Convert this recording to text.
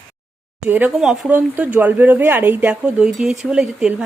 এরকম অফুরন্ত জল বেরোবে। আর এই দেখো দই দিয়েছি বলে এই যে তেল।